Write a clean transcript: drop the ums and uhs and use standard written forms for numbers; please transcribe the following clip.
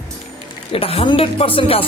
এটা 100% কাজ।